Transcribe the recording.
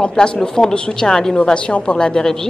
En place le fonds de soutien à l'innovation pour la DER/FJ.